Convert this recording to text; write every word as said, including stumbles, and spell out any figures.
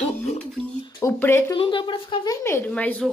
Muito bonito. O preto não deu pra ficar vermelho, mas o